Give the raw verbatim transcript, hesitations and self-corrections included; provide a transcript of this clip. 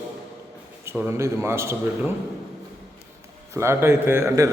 చూడండి, ఇది master bedroom. Flat అయితే అంటే.